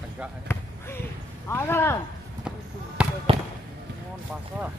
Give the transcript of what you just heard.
Aman. Pasah.